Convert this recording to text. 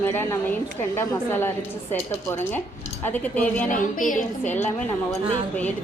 நம்ம இன்ஸ்டண்ட்டாக மசாலா அரைச்சி சேர்த்த போகிறோங்க. அதுக்கு தேவையான இன்க்ரீடியன்ஸ் எல்லாமே நம்ம வந்து இப்போ எடுத்து.